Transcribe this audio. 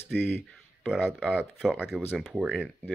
But I felt like it was important.